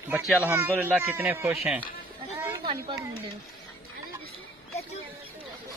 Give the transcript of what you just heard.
बच्चे अल्हम्दुलिल्लाह कितने खुश हैं।